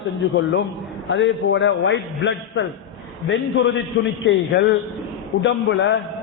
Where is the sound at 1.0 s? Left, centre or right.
Left.